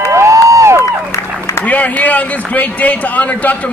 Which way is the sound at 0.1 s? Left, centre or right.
Right.